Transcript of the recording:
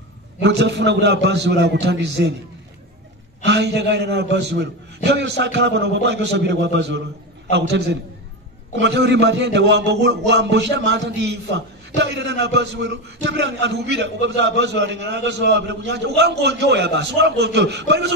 Mudzafuna kuti abaziwelo akuthandizeni. Ayi, takaita na abaziwelo nthawi yosakhala pano pabwanji osapita kwa abaziwelo akuthandizeni? Koma nthawi kuti matenda wambochita mantha ndi imfa, taitana na abaziwelo, tapitani. Anthu kupita ukapeza abaziwelo atengana akazi wawo apita kunyanja, ukangonjoya basi, ukangonjoya palibe.